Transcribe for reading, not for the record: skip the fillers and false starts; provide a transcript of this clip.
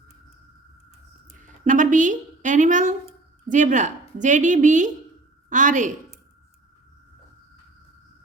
Number B, animal zebra, ZEBRA.